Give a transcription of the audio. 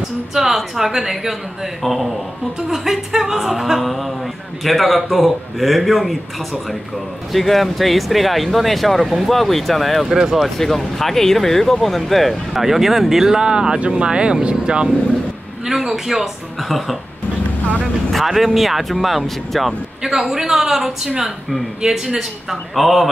진짜 작은 애기였는데 오토바이 태워서 가. 아, 게다가 또 4명이 타서 가니까. 지금 제 istri가 인도네시아어를 공부하고 있잖아요. 그래서 지금 가게 이름을 읽어보는데, 여기는 닐라 아줌마의 음식점. 이런 거 귀여웠어. 다름이 아줌마 음식점. 약간 우리나라로 치면 예진의 식당.